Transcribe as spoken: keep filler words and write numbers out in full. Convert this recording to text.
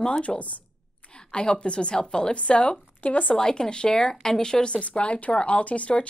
Modules. I hope this was helpful. If so, give us a like and a share, and be sure to subscribe to our Altistore.